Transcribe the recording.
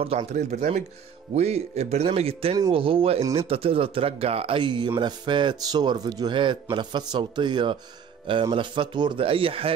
برضو عن طريق البرنامج. والبرنامج التاني وهو ان انت تقدر ترجع اي ملفات، صور، فيديوهات، ملفات صوتية، ملفات Word، اي حاجة.